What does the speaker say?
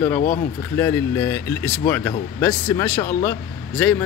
رواهم في خلال الأسبوع ده هو. بس ما شاء الله زي ما.